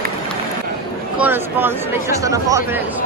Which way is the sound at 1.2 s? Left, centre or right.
Centre.